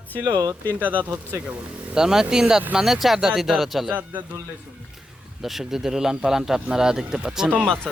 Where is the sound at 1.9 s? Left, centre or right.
Centre.